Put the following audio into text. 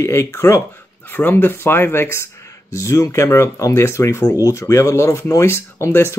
A crop from the 5x zoom camera on the S24 Ultra. We have a lot of noise on the S24.